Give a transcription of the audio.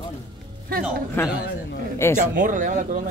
No, eso. Chamorra le llama la corona.